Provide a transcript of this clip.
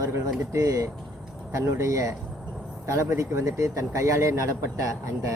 அவர்கள் வந்துட்டு தன்னுடைய தளபதிக்கு வந்துட்டு தன் கையாலே நடப்பட்ட அந்த